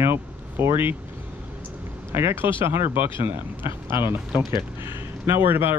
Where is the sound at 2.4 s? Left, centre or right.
Right.